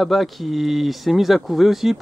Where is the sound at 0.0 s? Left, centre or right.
Centre.